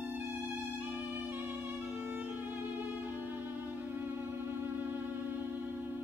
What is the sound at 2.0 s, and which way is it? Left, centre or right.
Violin, right.